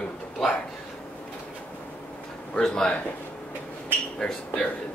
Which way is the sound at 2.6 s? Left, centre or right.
Centre.